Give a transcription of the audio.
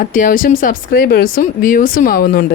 അത്യാവശ്യം സബ്സ്ക്രൈബേഴ്സും വ്യൂസും ആവുന്നുണ്ട്.